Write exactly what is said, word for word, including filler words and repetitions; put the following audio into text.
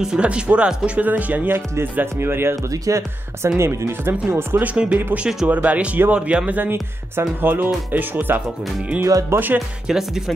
صورتش، برو از پشت بزنش. یعنی یک لذت می‌بری از بازی که اصلا نمی‌دونی. اصلا می‌تونی اسکلش کنی، بری پشتش، دوباره برگشت، یه بار دیگه هم بزنی، اصلا حالو عشق و صفا کنی. این یاد باشه کلاس.